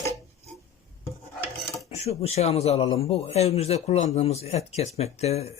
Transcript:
Şu bıçağımızı alalım. Bu evimizde kullandığımız et kesmekte,